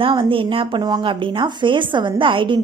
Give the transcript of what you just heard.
தான் வந்து என்ன பண்ணுவாங்க அப்படின்னா ஃபேஸை வந்து.